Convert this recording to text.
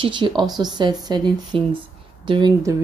Chichi also said certain things during the.